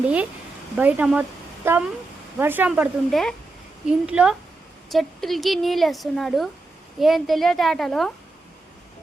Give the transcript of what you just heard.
బయట మొత్తం వర్షం పడుతుంటే ఇంట్లో చెట్టులకి నీళ్ళు వేస్తున్నాడు. ఏం తెలియతేటలో.